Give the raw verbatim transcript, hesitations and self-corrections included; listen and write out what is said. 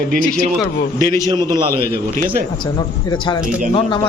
ডেনিশের মতো করবো। ডেনিশের মতন লাল হয়ে যাবো, ঠিক আছে? আচ্ছা, নট এটা ছাড়েন তো। এই যে আমি নর না?